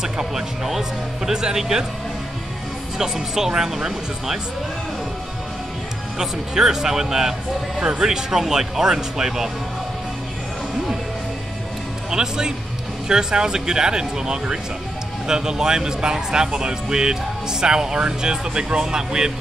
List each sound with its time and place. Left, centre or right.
0.0 s speech: centre
3.0 s speech: centre
6.1 s speech: centre
12.1 s speech: centre